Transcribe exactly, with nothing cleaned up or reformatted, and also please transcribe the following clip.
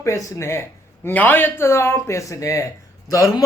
பேசினேன், நியாயத்தை தான் பேசினேன், தர்ம.